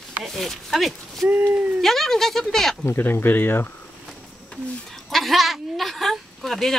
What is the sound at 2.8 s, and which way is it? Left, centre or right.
Speech, left.